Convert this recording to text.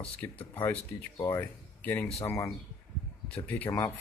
I skipped the postage by getting someone to pick them up.